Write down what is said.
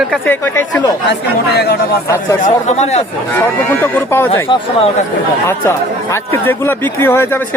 কাছে এই কয়টাই ছিল? আজকে মোটে 11টা বাচ্চা। আচ্ছা, সর্বক্ষণ তো গরু পাওয়া যায়? সব সময় আমার কাছে গরু পাওয়া যায়। আচ্ছা, আজকে যেগুলো বিক্রি হয়ে যাবে।